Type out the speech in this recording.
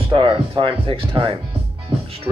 Star, time takes time.